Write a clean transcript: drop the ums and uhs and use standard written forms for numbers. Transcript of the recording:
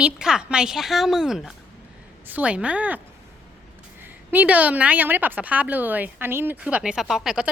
มิดค่ะ ไมล์แค่50,000อะ สวยมาก นี่เดิมนะยังไม่ได้ปรับสภาพเลย อันนี้คือแบบในสต็อกเนี่ยก็จะ